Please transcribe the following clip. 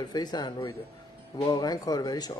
Interface اندروید. واقعا کاربریش.